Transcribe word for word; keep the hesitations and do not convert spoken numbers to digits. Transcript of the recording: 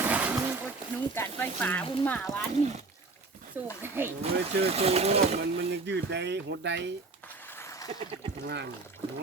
นุ่งก็นุ่งกันไฟฟ้าบุญมาวันนี้ สูงได้ โอ้ยเชื่อทรงโลกมันมันยังยืดได้หดได้ งาน